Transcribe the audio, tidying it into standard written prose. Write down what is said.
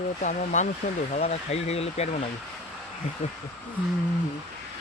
তো আমার মানুষ না তো, শালারা খাই খাই গেলে পেট বানাবে।